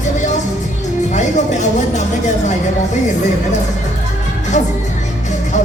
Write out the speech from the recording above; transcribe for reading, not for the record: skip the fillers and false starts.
อย่าไปยอม ใครก็ไปเอาแว่นดำให้แกใส่แกมองไม่เห็นเลยเห็นไหมล่ะ เอ้า เอา